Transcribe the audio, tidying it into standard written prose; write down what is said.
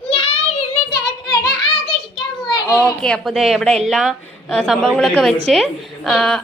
Okay, അപ്പോൾ ദേ ഇവിടെ എല്ലാ സംഭവങ്ങളൊക്കെ വെച്ച്.